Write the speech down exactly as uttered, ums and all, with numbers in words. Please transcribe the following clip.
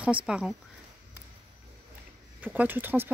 Transparent. Pourquoi tout transparent?